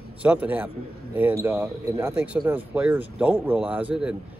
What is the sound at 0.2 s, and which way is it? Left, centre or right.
A man's voice, centre.